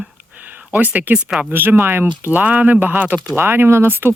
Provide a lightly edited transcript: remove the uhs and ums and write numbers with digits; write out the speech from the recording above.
Ось такі справи. Вже маємо плани, багато планів на наступний.